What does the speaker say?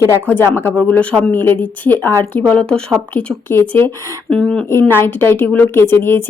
দেখো জামা কাপড়গুলো সব মিলে দিচ্ছি। আর কি বলতো, সব কিছু কেচে এই নাইটি টাইটিগুলো কেচে দিয়েছি।